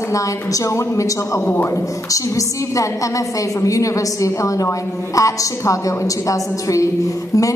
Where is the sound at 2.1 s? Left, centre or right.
Left.